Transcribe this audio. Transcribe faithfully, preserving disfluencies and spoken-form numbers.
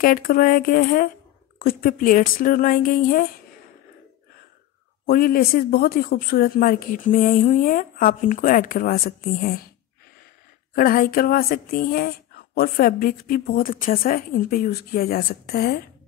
Add करवाया गया है, कुछ पे प्लेट्स लगवाई गई हैं और ये लेसेस बहुत ही खूबसूरत मार्केट में आई हुई हैं। आप इनको ऐड करवा सकती हैं, कढ़ाई करवा सकती हैं और फैब्रिक भी बहुत अच्छा सा इन पे यूज़ किया जा सकता है।